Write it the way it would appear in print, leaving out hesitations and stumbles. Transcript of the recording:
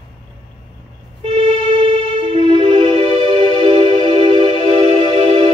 (no speech)